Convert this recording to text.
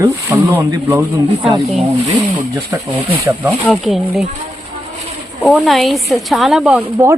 పల్లు ఉంది, బ్లౌజ్ ఉంది, శారీ బాగుంది. జస్ట్ అట్లా ఓపెన్ చేద్దాం. ఓకే అండి. ఓ నైస్, చాలా బాగుంది. బార్డర్.